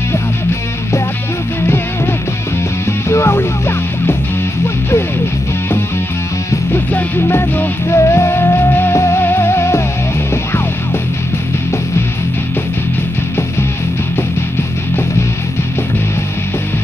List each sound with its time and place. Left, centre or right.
3.1 s music: left
6.7 s music: left